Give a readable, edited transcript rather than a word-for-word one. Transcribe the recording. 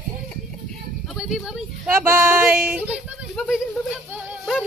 Bye-bye, bye-bye. Bye-bye. Bye-bye, bye-bye. Bye.